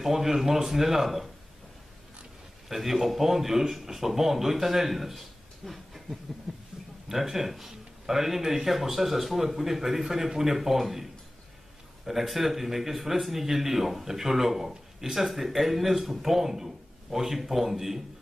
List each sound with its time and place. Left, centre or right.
0.0 s a man's voice: centre
2.7 s a man's voice: centre
5.7 s a sound: centre
7.1 s a man's voice: centre
8.6 s a man's voice: centre
12.1 s a man's voice: centre